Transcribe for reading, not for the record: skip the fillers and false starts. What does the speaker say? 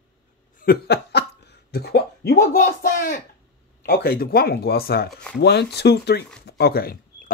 Daquan, you want to go outside? Okay, Daquan want to go outside. 1, 2, 3. Okay.